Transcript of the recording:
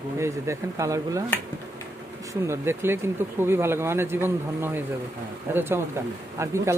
এই যে দেখেন কালারগুলা সুন্দর, দেখলে কিন্তু খুবই ভালো লাগে, মানে জীবন ধন্য হয়ে যাবে, এত চমৎকার। আর কি কালার?